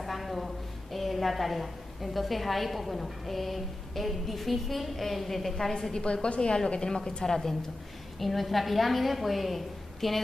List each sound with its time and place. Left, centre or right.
0.0 s a sound: centre
0.9 s a woman's voice: centre
5.6 s a woman's voice: centre
5.9 s a woman's voice: left
7.2 s a woman's voice: centre